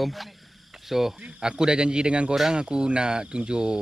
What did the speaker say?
So, aku dah janji dengan korang aku nak tunjuk.